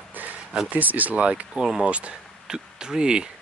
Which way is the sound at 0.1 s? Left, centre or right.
Right.